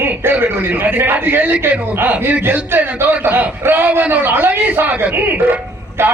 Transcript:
ಹೇಳ್ಬೇಡು ನೀನು. ಅದು ಹೇಳಿ. ಅದು ಹೇಳಲಿಕ್ಕೇನು? ನೀನು ಗೆಲ್ತೇನೆ ಅಂತ ಹೊರಟ. ರಾವಣವಳು ಅಳವಿ ಸಾಗದೆ.